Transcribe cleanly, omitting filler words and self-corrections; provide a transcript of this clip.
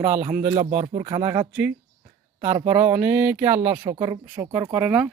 আমরা আলহামদুলিল্লাহ ভরপুর খানা খাচ্ছি। তারপরে অনেকে আল্লাহর শকর করে না।